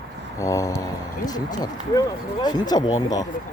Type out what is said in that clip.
와, 진짜 진짜 뭐한다.